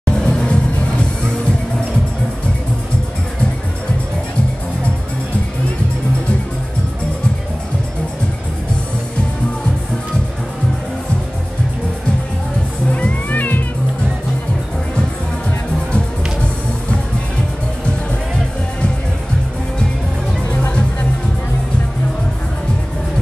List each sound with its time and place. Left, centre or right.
0.0 s music: centre
12.9 s music: left